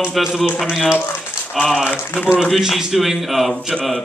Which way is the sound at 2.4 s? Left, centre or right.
Centre.